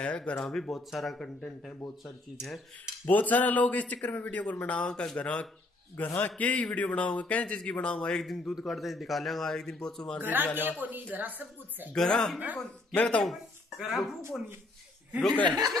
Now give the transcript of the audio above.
है, घर भी बहुत सारा कंटेंट है, बहुत सारी चीज है, बहुत सारा लोग इस चक्कर में वीडियो को बनाऊंगा, घर के ही वीडियो बनाऊंगा, क्या चीज की बनाऊंगा, एक दिन दूध काट दे दिखा लेंगा, एक दिन पोछो मार दे दिखा लेंगा। घरा सब कुछ है। घरा मैं बताऊं, घरा रुक।